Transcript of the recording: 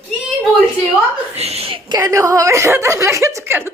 কি বলছে ও? কেন হবে না? তার রেখেছো কেন?